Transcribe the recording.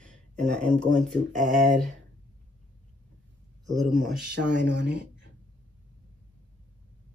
And I am going to add a little more shine on it.